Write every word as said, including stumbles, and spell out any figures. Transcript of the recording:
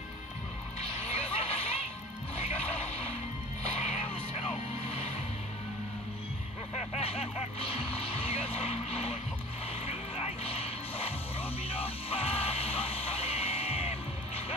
逃がさん。消え失せろ。逃がさん。滅びのバーストストリーム。